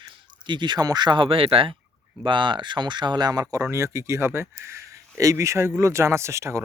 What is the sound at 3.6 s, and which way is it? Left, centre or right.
A man's voice, right.